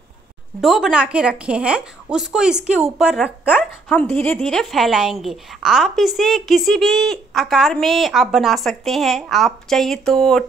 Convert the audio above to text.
Dough बना के रखे हैं उसको इसके ऊपर रखकर हम धीरे धीरे फैलाएंगे। आप इसे किसी भी आकार में आप बना सकते हैं। आप चाहिए तो।